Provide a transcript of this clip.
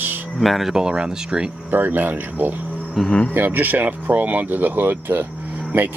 Manageable around the street. Very manageable. You know, just enough chrome under the hood to make